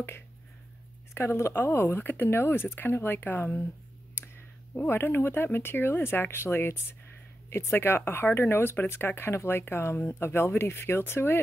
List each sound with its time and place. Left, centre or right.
1.1 s speech: left
4.8 s speech: left